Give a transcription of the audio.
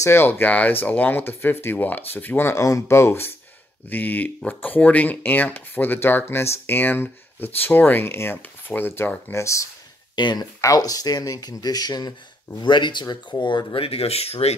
Sale, guys, along with the 50 watt. So if you want to own both the recording amp for the Darkness and the touring amp for the Darkness in outstanding condition, ready to record, ready to go straight.